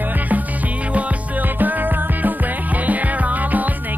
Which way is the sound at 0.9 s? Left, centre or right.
Right.